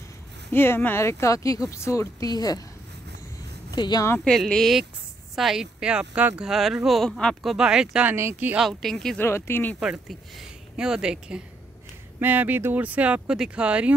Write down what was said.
ये अमेरिका की खूबसूरती है कि यहाँ पे लेक साइड पे आपका घर हो, आपको बाहर जाने की आउटिंग की ज़रूरत ही नहीं पड़ती। ये वो देखें, मैं अभी दूर से आपको दिखा रही हूँ।